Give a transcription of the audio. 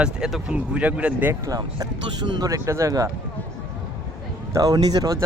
এতক্ষণ ঘুরে ঘুরে দেখলাম, এত সুন্দর একটা জায়গা, তাও নিজের।